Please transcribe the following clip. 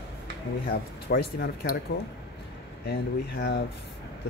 And we have twice the amount of catechol, and we have the